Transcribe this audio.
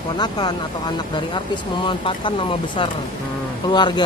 Ponakan atau anak dari artis memanfaatkan nama besar keluarga.